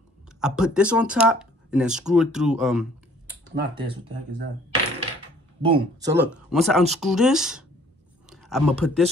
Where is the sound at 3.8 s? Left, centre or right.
Right.